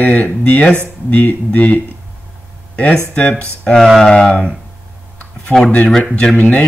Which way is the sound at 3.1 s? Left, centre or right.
Left.